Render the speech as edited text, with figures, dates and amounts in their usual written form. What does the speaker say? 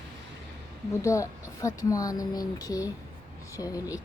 Bu da Fatma Hanım'ınki. Şöyle.